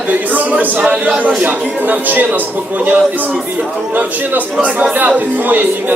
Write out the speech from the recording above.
Ісус, алілуя! Навчи нас поклонятись Тобі, навчи нас прославляти Твоє ім'я.